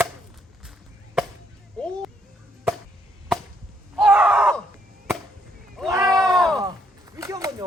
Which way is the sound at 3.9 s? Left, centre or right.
Centre.